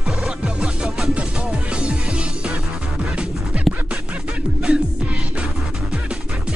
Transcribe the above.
Rock the microphone.